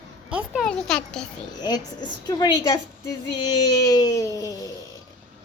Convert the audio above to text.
Strawberry কাটতেছি। Strawberry কাটতেছি।